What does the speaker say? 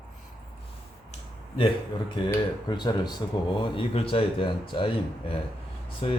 예, 이렇게 글자를 쓰고 이 글자에 대한 짜임, 예, 서의.